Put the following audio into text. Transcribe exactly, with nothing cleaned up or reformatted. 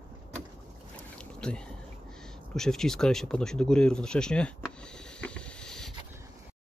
Tutaj tu się wciska i się podnosi do góry równocześnie.